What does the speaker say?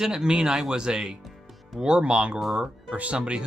Didn't mean I was a warmonger or somebody